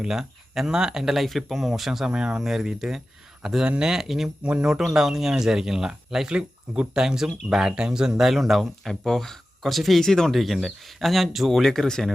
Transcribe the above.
ഇല്ല. എന്നാൽ എന്റെ ലൈഫിൽ ഇപ്പോൾ മോശം സമയമാണെന്ന് കരുതിയിട്ട് അത് തന്നെ ഇനി മുന്നോട്ടും ഉണ്ടാവുമെന്ന് ഞാൻ വിചാരിക്കുന്നില്ല. ലൈഫിൽ ഗുഡ് ടൈംസും ബാഡ് ടൈംസും എന്തായാലും ഉണ്ടാവും. ഇപ്പോൾ കുറച്ച് ഫേസ് ചെയ്തുകൊണ്ടിരിക്കുന്നുണ്ട്. ഞാൻ ജോലിയൊക്കെ റിസൈൻ.